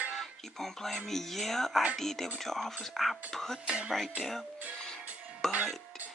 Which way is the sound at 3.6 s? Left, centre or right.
Right.